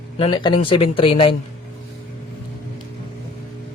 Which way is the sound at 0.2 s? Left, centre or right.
Centre.